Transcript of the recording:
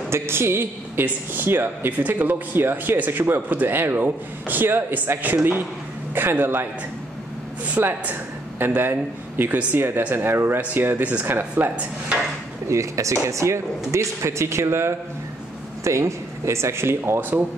The key is here. If you take a look here, here is actually where I put the arrow. Here is actually kind of like flat, and then you could see that there's an arrow rest here. This is kind of flat. As you can see here, this particular thing is actually also